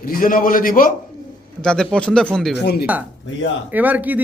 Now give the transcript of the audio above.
রিজনেবলে দিব। যাদের পছন্দ ফোন দিবেন। ফোন দিবেন। ভাইয়া। এবার কি?